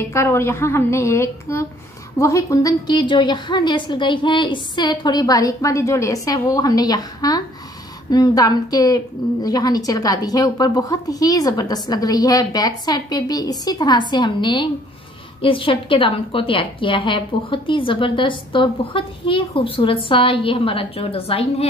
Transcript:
कर और यहाँ हमने एक वही कुंदन की जो यहाँ लेस लगाई है, इससे थोड़ी बारीक वाली जो लेस है वो हमने यहाँ दामन के यहाँ नीचे लगा दी है ऊपर, बहुत ही ज़बरदस्त लग रही है। बैक साइड पे भी इसी तरह से हमने इस शर्ट के दामन को तैयार किया है। बहुत ही ज़बरदस्त और बहुत ही खूबसूरत सा ये हमारा जो डिज़ाइन है।